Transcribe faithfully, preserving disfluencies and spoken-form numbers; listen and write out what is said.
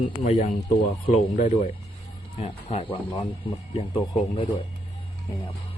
มายังตัวโครงได้ด้วย เนี่ยถ่ายความร้อนมายังตัวโครงได้ด้วย นี่ครับ